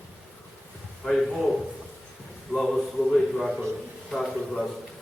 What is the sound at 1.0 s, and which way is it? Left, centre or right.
Speech, centre.